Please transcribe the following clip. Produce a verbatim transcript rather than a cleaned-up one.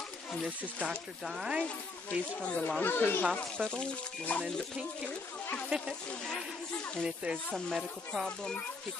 And this is Doctor Dai. He's from the Longpu Hospital, the one in the pink here. And if there's some medical problem, he